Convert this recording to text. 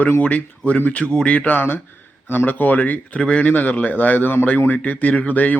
കൂടി ഒരുമിച്ച് കൂടിയിട്ടാണ് നമ്മുടെ കോലഴി ത്രിവേണി നഗറിലെ, അതായത് നമ്മുടെ യൂണിറ്റ് തിരുഹൃദയ.